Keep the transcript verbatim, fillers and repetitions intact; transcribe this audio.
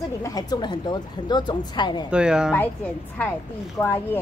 这里面还种了很多很多种菜呢。对啊。白碱菜、地瓜叶。